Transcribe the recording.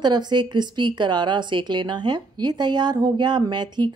तरफ से क्रिस्पी करारा सेक लेना है। ये तैयार हो गया मेथी।